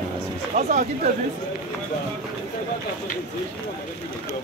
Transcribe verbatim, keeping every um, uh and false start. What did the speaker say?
Sasa kin tafi?